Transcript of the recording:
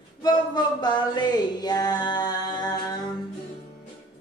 Vovô Baleia.